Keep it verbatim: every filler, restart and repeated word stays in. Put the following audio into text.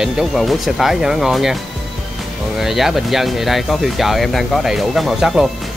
Chút và quất xe Thái cho nó ngon nha. Còn giá bình dân thì đây có Future em đang có đầy đủ các màu sắc luôn.